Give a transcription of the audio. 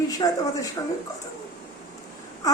বিষয়ে তোমাদের সঙ্গে কথা বলবো।